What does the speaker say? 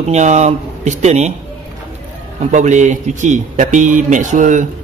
Punya piston ni hampa boleh cuci, tapi make sure.